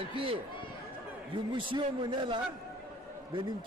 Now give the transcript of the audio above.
Alpi, yumuşuyor mu ne lan? Benim.